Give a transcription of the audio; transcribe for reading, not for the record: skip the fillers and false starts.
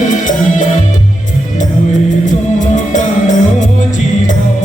নয়তো কারো জীবন।